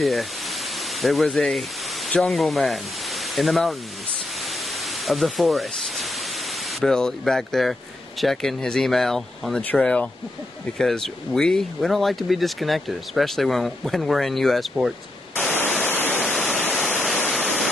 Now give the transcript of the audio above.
Here, there was a jungle man in the mountains of the forest. Bill back there checking his email on the trail because we don't like to be disconnected, especially when we're in U.S. ports.